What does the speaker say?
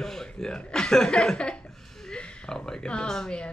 Yeah. Oh my goodness. Oh man.